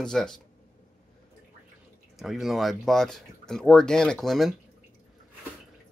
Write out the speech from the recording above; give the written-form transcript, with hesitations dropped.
Zest. Now, even though I bought an organic lemon,